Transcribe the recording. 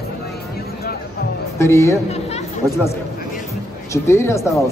Три. У тебя 4 оставалось.